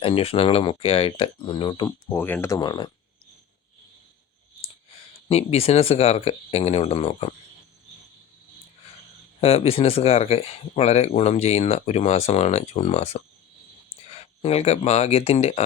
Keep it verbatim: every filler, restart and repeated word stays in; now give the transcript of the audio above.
അന്വേഷണങ്ങളുമൊക്കെ ആയിട്ട് മുന്നോട്ടും പോകേണ്ടതുമാണ്. ഇനി ബിസിനസ്സുകാർക്ക് എങ്ങനെയുണ്ടെന്ന് നോക്കാം. ബിസിനസ്സുകാർക്ക് വളരെ ഗുണം ചെയ്യുന്ന ഒരു മാസമാണ് ജൂൺ മാസം. നിങ്ങൾക്ക് ഭാഗ്യത്തിന്റെ.